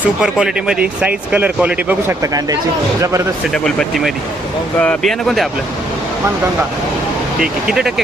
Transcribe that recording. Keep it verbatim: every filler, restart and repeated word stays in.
Super क्वालिटीमध्ये size, colour, quality बघू शकता कांद्याची, जबरदस्त डबल पत्तीमध्ये. अं, बियाणं कोणतं आहे आपलं? माणगंगा. ठीक आहे. किती टक्के?